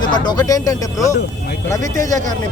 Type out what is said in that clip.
But ఒకటేంటంటే bro, Raviteja గారిని.